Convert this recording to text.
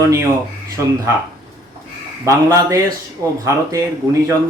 সন্ধ্যা। বাংলাদেশ ও ভারতের গুণীজন।